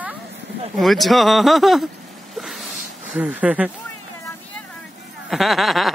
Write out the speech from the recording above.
Mucho. Uy, a la mierda me tira.